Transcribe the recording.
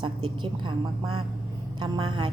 ศักดิ์สิทธิ์เข้มขลังมากๆทำมาหา